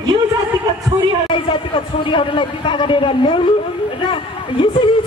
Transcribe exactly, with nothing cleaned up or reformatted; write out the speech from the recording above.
यो जातिका छोरीहरूलाई जातिका छोरीहरूलाई विवाह गरेर ल्याउने र यसरी।